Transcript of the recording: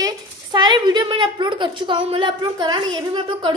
सारे वीडियो मैंने अपलोड कर चुका हूँ, मतलब अपलोड करा नहीं है, अभी मैं अपलोड कर।